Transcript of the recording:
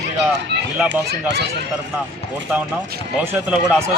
జిల్లా boxing association తరఫున కోరుతా ఉన్నాం. భవిష్యత్తులో కూడా.